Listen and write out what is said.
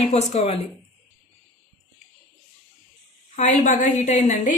పోసుకోవాలి. ఆయిల్ బాగా హీట్ అయిందండి.